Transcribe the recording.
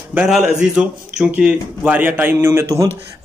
बहरहाल अजीज़ो, चूंकि वारियाह time new मे तुहुंद।